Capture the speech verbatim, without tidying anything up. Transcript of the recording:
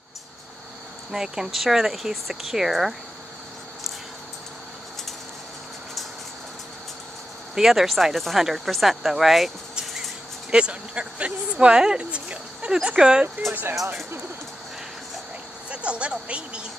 Making sure that he's secure. The other side is a hundred percent though, right? It You're so nervous. What? It's good. It's good. Push out. All right. That's a little baby.